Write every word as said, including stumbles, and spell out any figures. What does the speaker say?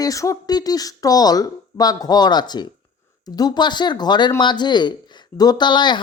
তেষট্টিটি stall বা ঘর আছে। দুপাশের ঘরের মাঝে দোতলায়।